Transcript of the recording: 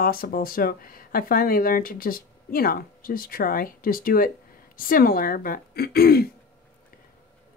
Possible. So I finally learned to just, you know, just try, just do it similar, but.